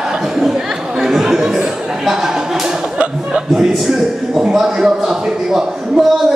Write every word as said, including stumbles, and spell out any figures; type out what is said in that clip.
有一次，我妈接到诈骗电话，妈的！